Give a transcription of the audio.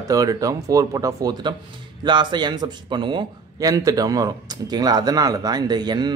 Third term, 4 போட்டால் fourth term, லாஸ்ட்டாக என் substitute பண்ணுவோம், nth term வரும். ஓகேங்களா? அதனால தான் இந்த என்.